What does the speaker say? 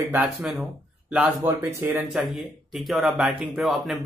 एक बैट्समैन हो, last ball पे 6 रन चाहिए, ठीक है, और आप बैटिंग पे हो, आपने।